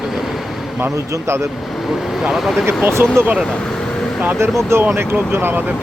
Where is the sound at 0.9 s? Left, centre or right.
Right.